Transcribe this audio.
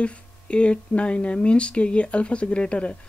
89 है, मीन्स कि ये अल्फ़ा से ग्रेटर है।